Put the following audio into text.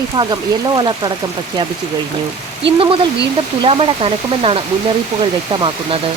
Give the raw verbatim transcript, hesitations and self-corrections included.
വിഭാഗം yellow alert അടക്കം പ്രഖ്യാപിച്ചു കഴിഞ്ഞു. ഇന്നു മുതൽ വീണ്ടും തുലാമഴ കനക്കുമെന്നാണ് മുന്നറിയിപ്പുകൾ വ്യക്തമാക്കുന്നത്.